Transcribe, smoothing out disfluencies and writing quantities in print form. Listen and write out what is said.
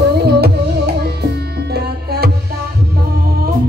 Bakal tak.